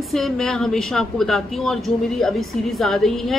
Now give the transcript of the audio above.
से मैं हमेशा आपको बताती हूँ, और जो मेरी अभी सीरीज आ रही है।